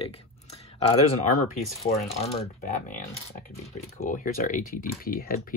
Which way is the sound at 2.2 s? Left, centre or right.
Left.